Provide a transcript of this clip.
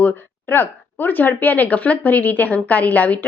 Truck પૂર ઝડપે અને ગફલતભરી રીતે હંકારી લાવી.